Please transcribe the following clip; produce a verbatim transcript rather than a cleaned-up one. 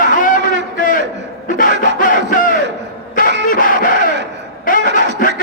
আওয়ামী লীগকে বিতাড়িত করেছে, তেমনিভাবে বাংলাদেশ থেকে।